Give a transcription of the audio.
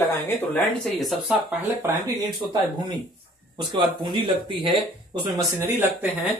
लगाएंगे तो लैंड चाहिए। सबसे पहले प्राइमरी नीड्स होता है भूमि, उसके बाद पूंजी लगती है, उसमें मशीनरी लगते हैं।